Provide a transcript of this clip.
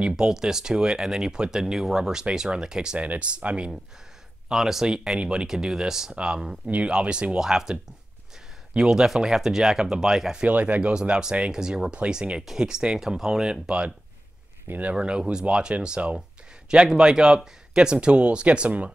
You bolt this to it, and then you put the new rubber spacer on the kickstand. It's, I mean, honestly, anybody could do this. You obviously will have to, you will definitely have to jack up the bike. I feel like that goes without saying because you're replacing a kickstand component, but you never know who's watching. So jack the bike up, get some tools, get some